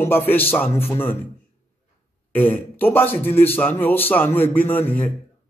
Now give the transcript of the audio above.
Bá fẹ́ ṣàánú fún náà ni. Ẹ̀ tó bá sì ti lè ṣàánú ẹ, ó ṣàánú ẹgbẹ́ náà nìyẹn.